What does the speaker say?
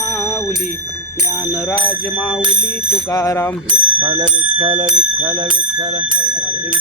Mauli Dnyanraj Mauli Tukaram. Vitthal Vitthal Vitthal Vitthal.